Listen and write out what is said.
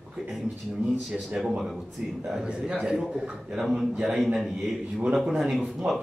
Kuko imikino myinshi yagombaga gutsinda Amaze imyaka irokoka. Yarayinaniye, ubona ko nta n'ingufu. Umwaka.